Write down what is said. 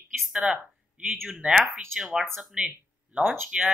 किस तरह ये जो नया फीचर व्हाट्सएप ने लॉन्च किया है।